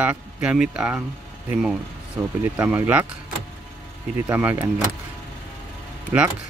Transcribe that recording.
Gamit ang remote. So pwede ta mag-lock, pwede ta mag-unlock. Lock.